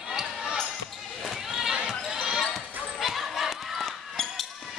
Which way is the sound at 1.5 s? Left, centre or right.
Centre.